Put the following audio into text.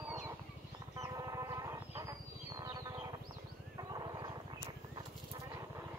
(no speech)